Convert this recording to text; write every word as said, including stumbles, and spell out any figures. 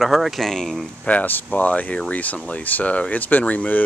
A hurricane passed by here recently, so it's been removed.